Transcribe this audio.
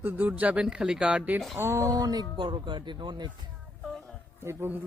দূর যাবেন খালি গার্ডেন, অনেক বড় গার্ডেন, অনেক। এবং।